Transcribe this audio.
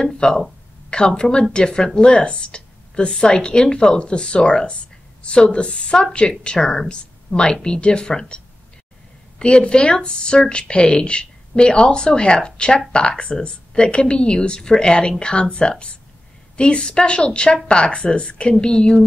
Info come from a different list, the PsycInfo thesaurus, so the subject terms might be different. The advanced search page may also have checkboxes that can be used for adding concepts. These special checkboxes can be unique.